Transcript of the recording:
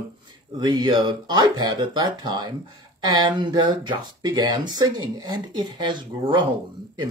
the iPad at that time and just began singing, and it has grown.